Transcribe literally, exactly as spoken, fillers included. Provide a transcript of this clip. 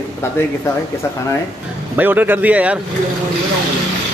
बताते हैं कैसा है, कैसा खाना है। भाई ऑर्डर कर दिया यार।